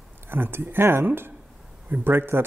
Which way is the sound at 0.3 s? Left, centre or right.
Right.